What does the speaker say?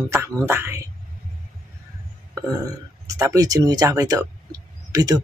Muntah-muntah. Tapi jenenge cah wedok beda.